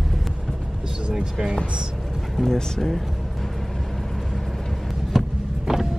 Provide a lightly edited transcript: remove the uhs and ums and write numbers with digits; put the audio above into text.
This was an experience. Yes, sir.